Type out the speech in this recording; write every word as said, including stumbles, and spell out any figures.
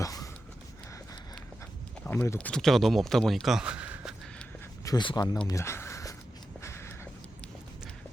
아무래도 구독자가 너무 없다 보니까 조회수가 안 나옵니다.